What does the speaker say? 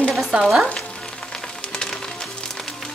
The masala.